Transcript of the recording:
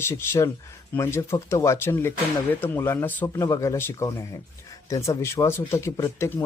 शिक्षण म्हणजे फक्त वाचन लेखन नव्हे, तर मुलांना स्वप्न बघायला शिकवणे आहे. त्यांचा विश्वास होता की प्रत्येक.